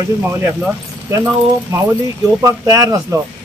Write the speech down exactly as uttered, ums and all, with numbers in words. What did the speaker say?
माऊली आसलो तेन्ना हो माऊली येवपाक तयार नासलो.